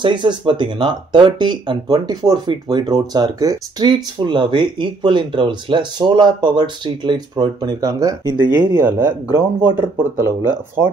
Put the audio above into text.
Sizes பாத்தீங்கன்னா 30 and 24 feet wide ரோட்ஸா இருக்கு. Streets ஃபுல்லாவே equal இன்டர்வல்ஸ்ல solar powered street lights provide பண்ணிருக்காங்க. இந்த ஏரியால கிரவுண்ட் வாட்டர் பொறுத்தளவுல